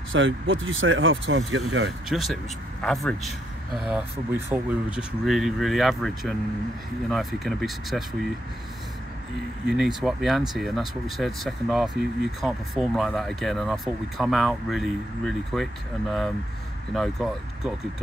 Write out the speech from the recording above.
So what did you say at half time to get them going? Just it was average. We thought we were just really, really average, and you know, if you're going to be successful, you need to up the ante, and that's what we said. Second half, you can't perform like that again. And I thought we come out really, really quick, and you know, got a good